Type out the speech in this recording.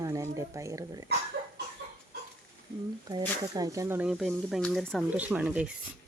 ആണ് എന്റെ പയറുകൾ. പയറൊക്കെ കായ്ക്കാൻ തുടങ്ങിയപ്പോൾ എനിക്ക് ഭയങ്കര സന്തോഷമാണ് ഗൈസ്.